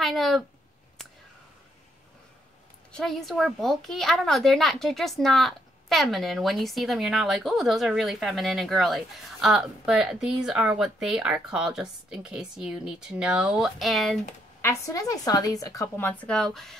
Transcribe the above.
Kind of, should I use the word bulky? I don't know. They're just not feminine. When you see them, you're not like, oh, those are really feminine and girly. But these are what they are called, just in case you need to know. And as soon as I saw these a couple months ago,